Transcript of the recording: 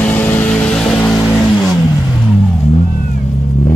(no speech)